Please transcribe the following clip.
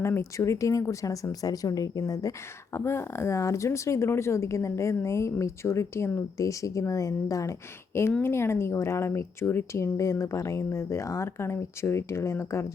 മെച്യൂരിറ്റീനെ കുറിച്ചാണ് സംസാരിച്ചുകൊണ്ടിരിക്കുന്നത്. അപ്പോൾ അർജുൻ ശ്രീതുവിനോട് ചോദിക്കുന്നുണ്ട്, നീ മെച്യൂരിറ്റി എന്ന് ഉദ്ദേശിക്കുന്നത് എന്താണ്, എങ്ങനെയാണ് നീ ഒരാളെ മെച്യൂരിറ്റി ഉണ്ട് എന്ന് പറയുന്നത്, ആർക്കാണ് മെച്യൂരിറ്റി ഉള്ളതെന്നൊക്കെ അർജുൻ.